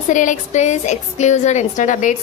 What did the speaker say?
Serial Express exclusive instant updates.